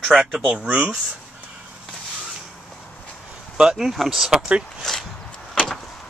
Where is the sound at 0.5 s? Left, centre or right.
Right.